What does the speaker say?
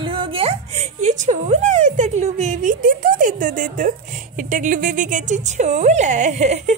हो गया ये छोला है टकलू बेबी, दे दो दे दो दे दो, ये टकलू बेबी का छोला है।